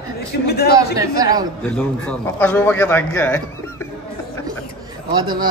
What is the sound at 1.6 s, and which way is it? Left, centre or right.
A man's voice, centre.